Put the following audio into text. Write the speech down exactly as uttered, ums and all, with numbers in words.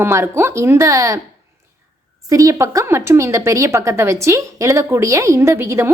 இருக்கும். இந்த சிறிய பக்கம் மற்றும் இந்த பெரிய பக்கத்தை வச்சு எழுதக்கூடிய இந்த விகிதமும்.